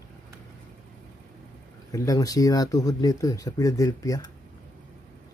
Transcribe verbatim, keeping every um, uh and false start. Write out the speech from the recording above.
Gandang nasira tuhod nito eh, sa Philadelphia.